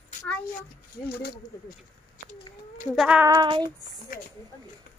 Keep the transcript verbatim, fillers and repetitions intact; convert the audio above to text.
അയ്യോ. ഗായ്സ്.